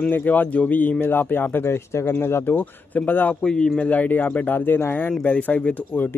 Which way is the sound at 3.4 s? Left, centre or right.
Centre.